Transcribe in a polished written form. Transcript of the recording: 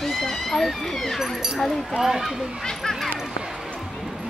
歩いて歩いて。